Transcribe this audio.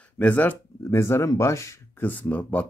Mezarın baş kısmı